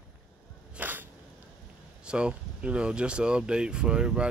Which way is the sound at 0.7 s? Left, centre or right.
Right.